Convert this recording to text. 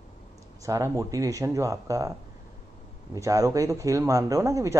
सारा मोटिवेशन जो आपका विचारों का ही तो खेल मान रहे हो ना कि विचार।